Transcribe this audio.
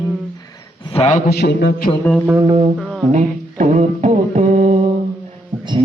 సాగుచున్న క్షణములు నిట్టూర్పుతో.